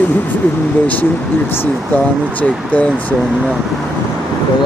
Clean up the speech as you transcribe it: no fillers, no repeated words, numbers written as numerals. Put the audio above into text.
2025'in ilk siftahını çekti en sonunda.